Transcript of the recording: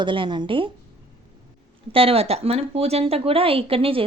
వదిలానండి. తర్వాత మనం పూజ అంతా కూడా ఇక్కడనే.